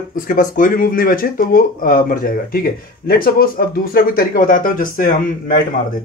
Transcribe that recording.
उसके पास कोई भी मूव नहीं बचे तो वो मर जाएगा, ठीक है। Let suppose अब दूसरा कोई तरीका बताता हूँ जिससे हम मैट मार देते।